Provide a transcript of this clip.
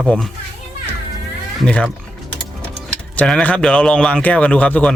ผม นี่ครับ จากนั้นนะครับเดี๋ยวเราลองวางแก้วกันดูครับทุกคน